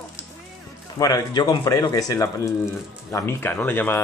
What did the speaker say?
Bueno, yo compré lo que es la mica, ¿no? Le llama.